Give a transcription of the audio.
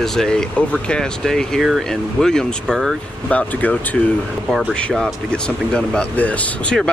Is a overcast day here in Williamsburg. About to go to a barber shop to get something done about this. I was here about